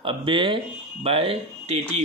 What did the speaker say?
अव्यय बाय टेटी।